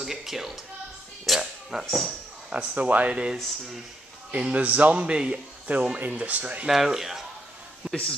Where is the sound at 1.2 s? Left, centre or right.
Centre.